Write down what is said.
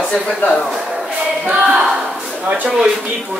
Si è freddato. Ma facciamo i tipo.